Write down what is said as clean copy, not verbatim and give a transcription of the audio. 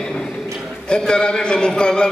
Hep beraber de muhtarlar.